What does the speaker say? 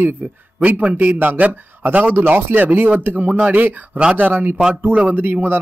Wait பண்ணிட்டே இருந்தாங்க. அதாவது லாஸ்லியா வெளியே வரதுக்கு முன்னாடியே ராஜா ராணி பார்ட் 2ல வந்துட்டு இவங்க தான்.